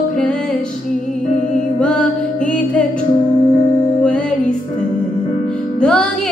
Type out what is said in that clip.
Określiła i te czułe listy do